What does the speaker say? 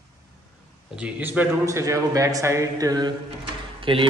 जी, इस बेडरूम से जो है वो बैक साइड के लिए।